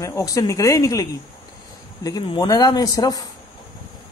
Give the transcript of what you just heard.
Oxygen निकले ही निकलेगी, लेकिन मोनेरा में सिर्फ।